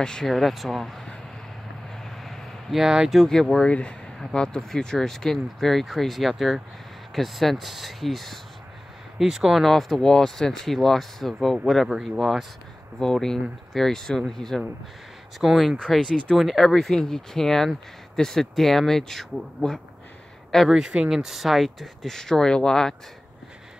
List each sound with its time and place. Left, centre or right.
0.0 s speech: centre
0.3 s speech: centre
2.0 s vehicle: centre
2.8 s speech: centre
3.2 s speech: centre
3.6 s speech: left; by 12.4 s centre
13.0 s speech: centre
20.6 s speech: centre